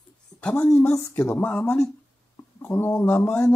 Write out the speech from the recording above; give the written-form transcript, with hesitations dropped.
たまにいますけど、まああまりこの名前の